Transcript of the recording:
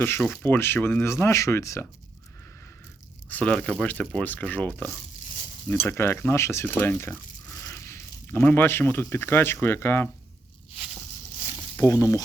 Що в Польщі вони не знашуються. Солярка, бачите, польська жовта. Не така, як наша, світленька. А ми бачимо тут підкачку, яка в повному.